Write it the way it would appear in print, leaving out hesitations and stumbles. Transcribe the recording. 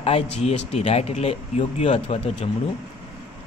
RIGHT, right એટલે યોગ્ય અથવા તો જમણું.